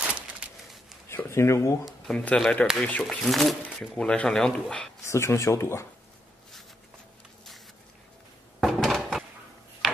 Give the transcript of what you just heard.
小金针菇，咱们再来点这个小平菇，平菇来上2朵，撕成小朵。